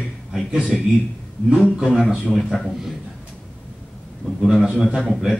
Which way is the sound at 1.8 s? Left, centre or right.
Centre.